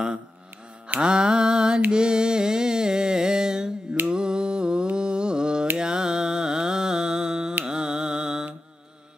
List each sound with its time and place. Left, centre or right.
1.0 s mantra: right
1.9 s music: right
4.1 s mantra: centre
7.6 s a sound: right